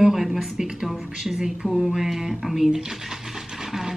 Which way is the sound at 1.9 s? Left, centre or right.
Centre.